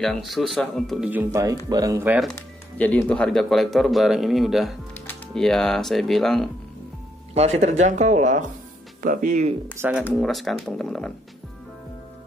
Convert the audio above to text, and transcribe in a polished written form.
Yang susah untuk dijumpai, barang rare. Jadi untuk harga kolektor barang ini udah ya saya bilang masih terjangkau lah, tapi sangat menguras kantong teman-teman.